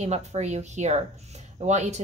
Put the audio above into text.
Up for you here. I want you to